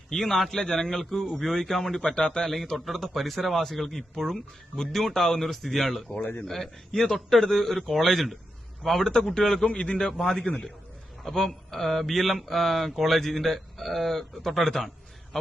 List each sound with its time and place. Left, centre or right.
0.1 s speech: centre
2.4 s speech: centre
9.6 s a man's voice: left
10.1 s speech: centre